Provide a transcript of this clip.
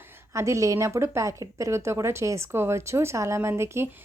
అది లేనప్పుడు ప్యాకెట్ పెరుగుతో కూడా చేసుకోవచ్చు. చాలామందికి.